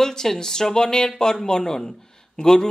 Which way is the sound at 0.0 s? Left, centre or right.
Centre.